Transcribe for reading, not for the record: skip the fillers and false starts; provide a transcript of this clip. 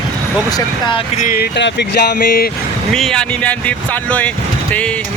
बघू शकता किती ट्रॅफिक जाम आहे. मी आणि ज्ञानदीप चाललोय ते.